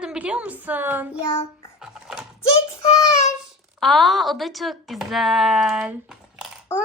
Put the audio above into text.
Biliyor musun? Yok. Cetver. Aa, o da çok güzel.